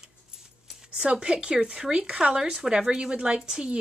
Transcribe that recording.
So pick your three colors, whatever you would like to